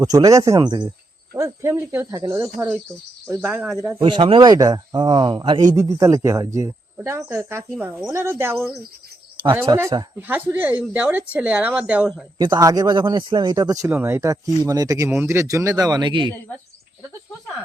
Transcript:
ও চলে গেছে এখান থেকে? ওর ফ্যামিলি কেউ থাকে না, ওদের ঘর ওই তো, ওই বাঘ আজরা। ওই সামনে বাড়িটা? ও, আর এই দিদি তাহলে কে হয় যে? ওটা আমার কাকিমা, ওনারও দেওর। মানে আচ্ছা আচ্ছা, ভাসুরে দেওরের ছেলে আর আমার দেওর হয়। কিন্তু আগের বার যখন এসেছিলাম এটা তো ছিল না। এটা কি মানে এটা কি মন্দিরের জন্য দেওয়া নাকি? এটা তো শ্মশান।